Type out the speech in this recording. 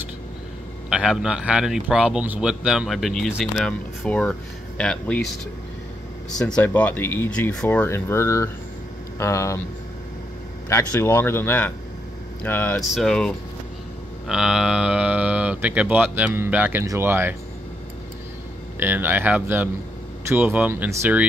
I have not had any problems with them. I've been using them for at least since I bought the EG4 inverter. Actually longer than that. I think I bought them back in July. And I have them, two of them in series.